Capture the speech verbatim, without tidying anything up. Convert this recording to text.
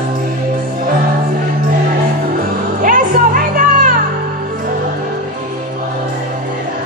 ¡Eso, venga!